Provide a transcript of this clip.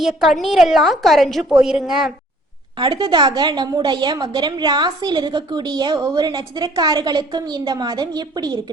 கண்ணீரெல்லாம் கரைஞ்சு போயிருங்க. அடுத்ததாக நம்முடைய மகரம் ராசியில் இருக்கக்கூடிய ஒவ்வொரு நட்சத்திரக்காரர்களுக்கும் இந்த மாதம் எப்படி இருக்கு?